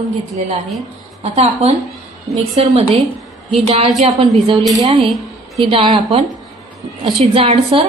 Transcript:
घेतलेला आहे. आता आपण मिक्सरमध्ये ही डाळ जी आपण भिजवलेली आहे ती डाळ आपण अशी जाडसर.